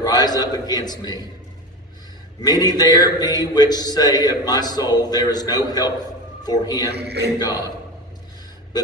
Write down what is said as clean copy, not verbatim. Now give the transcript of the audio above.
Rise up against me. Many there be which say of my soul, there is no help for him in God. But